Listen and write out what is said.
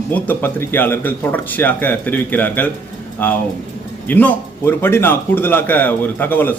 மூத்த பத்திரிகையாளர்கள் தொடர்ச்சியாக தெரிவிக்கிறார்கள். இன்னும் ஒரு படி நான் கூடுதலாக ஒரு தகவலை